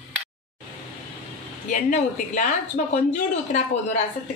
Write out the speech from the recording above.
எண்ணெய் ஊற்றிக்கலாம். சும்மா கொஞ்சோண்டு ஊற்றினா போதும் ரசத்துக்கு.